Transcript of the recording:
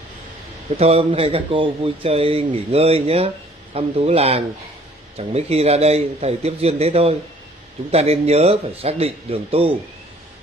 Thế thôi, hôm nay các cô vui chơi nghỉ ngơi nhé, thăm thú làng, chẳng mấy khi ra đây, thầy tiếp duyên thế thôi. Chúng ta nên nhớ phải xác định đường tu.